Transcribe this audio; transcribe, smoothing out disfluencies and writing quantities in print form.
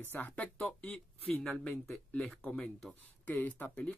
Ese aspecto. Y finalmente les comento que esta película